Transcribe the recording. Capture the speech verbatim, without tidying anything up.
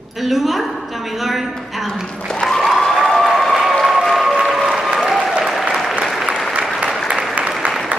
Alua Damilare Allen.